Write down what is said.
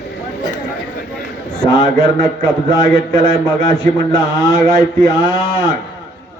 सागरनं कब्जा घेतलेला आहे. मगाशी म्हणलं आग आहे ती आग.